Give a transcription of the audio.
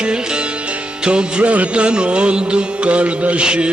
Topraktan olduk kardeşi.